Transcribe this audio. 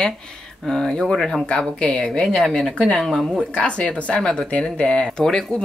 요거를 한번 까볼게요. 왜냐하면 그냥 뭐 가스에도 삶아도 되는데 돌에.